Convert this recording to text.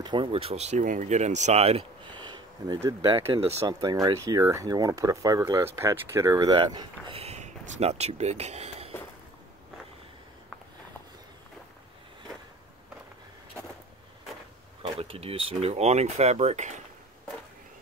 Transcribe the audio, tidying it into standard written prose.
Point, which we'll see when we get inside. And they did back into something right here. You want to put a fiberglass patch kit over that. It's not too big. Probably could use some new awning fabric.